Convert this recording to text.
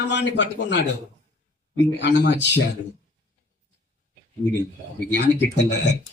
నామాన్ని పట్టుకున్నాడు అన్నమాచార్యులు. వీడు ఒక జ్ఞానపీఠంగా.